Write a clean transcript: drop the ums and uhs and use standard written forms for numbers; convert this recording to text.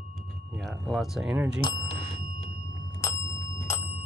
Got lots of energy.